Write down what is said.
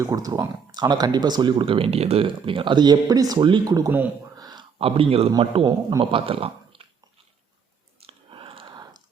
கொடுத்துருவாங்க. ஆனால் கண்டிப்பாக சொல்லிக் கொடுக்க வேண்டியது அப்படிங்கிறது, அது எப்படி சொல்லிக் கொடுக்கணும் அப்படிங்கிறது மட்டும் நம்ம பார்த்துடலாம்.